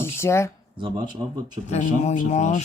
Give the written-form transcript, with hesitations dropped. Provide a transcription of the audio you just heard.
Widzicie? Zobacz, o, przepraszam, Ten mój przepraszam. mąż.